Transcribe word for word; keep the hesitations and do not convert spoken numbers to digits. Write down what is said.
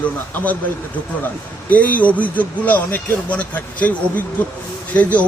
না, আমার বাড়িতে ঢুকলো না, এই অভিযোগগুলো অনেকের মনে থাকে। সেই অভিজ্ঞ সেই যে।